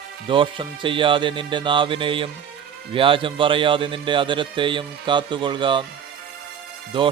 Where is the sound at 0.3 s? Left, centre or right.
Right.